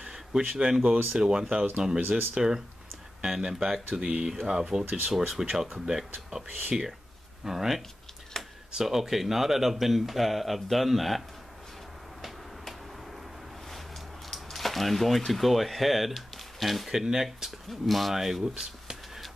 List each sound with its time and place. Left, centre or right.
0.0 s a sound: centre
1.1 s speech: centre
2.0 s speech: right
2.3 s speech: centre
8.3 s a sound: centre
8.7 s speech: centre
14.3 s speech: centre
16.9 s speech: centre
17.6 s speech: centre